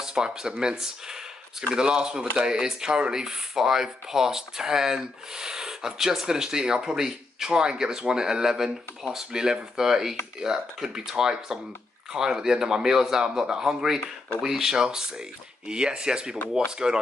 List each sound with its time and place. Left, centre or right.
0.0 s speech: centre